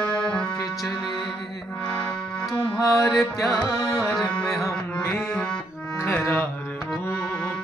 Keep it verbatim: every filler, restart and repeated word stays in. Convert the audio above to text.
के चले, तुम्हारे प्यार में हम बेकरार हो।